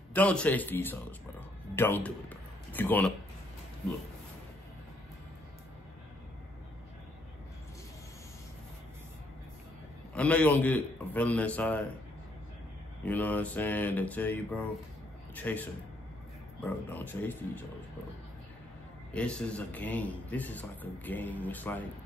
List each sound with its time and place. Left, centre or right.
0.1 s a man's voice: centre
10.1 s a man's voice: centre
13.0 s a man's voice: centre
19.1 s a man's voice: centre